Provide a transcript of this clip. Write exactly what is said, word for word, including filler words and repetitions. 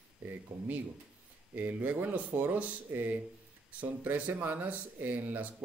eh, conmigo. Eh, luego en los foros eh, son tres semanas en las cuales